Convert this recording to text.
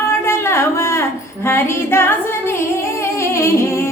ಹರಿದಾಸನೇ.